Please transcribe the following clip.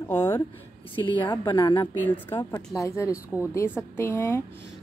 और इसीलिए आप बनाना पील्स का फर्टिलाइज़र इसको दे सकते हैं।